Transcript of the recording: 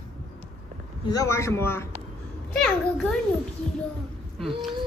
你在玩什么啊？这两个更牛逼了。嗯。